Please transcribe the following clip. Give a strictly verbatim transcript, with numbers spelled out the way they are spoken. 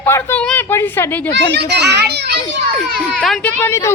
Paper તો હું પરીક્ષા દેજો ત્રણ પેપર ત્રણ પેપરની તો.